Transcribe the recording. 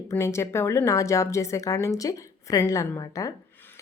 ఇప్పుడు నేను చెప్పేవాళ్ళు నా జాబ్ చేసే కాడ నుంచి ఫ్రెండ్లు అనమాట.